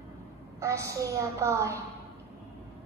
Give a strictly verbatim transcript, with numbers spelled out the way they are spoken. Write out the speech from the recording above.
I see a boy.